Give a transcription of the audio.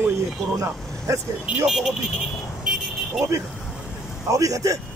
Ye corona, est ce que yo okobika? Okobika? Akobika te.